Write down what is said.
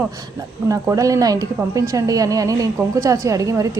నా కోడల్ని నా ఇంటికి పంపించండి అని నేను కొంకు చాచి అడిగి మరి.